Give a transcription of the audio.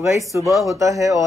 Guys सुबह होता है और।